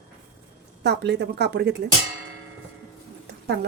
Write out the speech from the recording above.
तापले, त्यामुळे कापड घेतले. चांगला.